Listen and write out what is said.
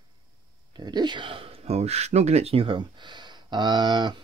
There it is. Oh, snug in its new home.